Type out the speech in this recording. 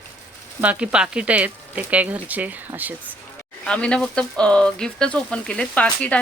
बाकी पाकिट आहेत ते काय घरचे असेच. आम्ही ना फक्त गिफ्टच ओपन केलेत, पाकिट.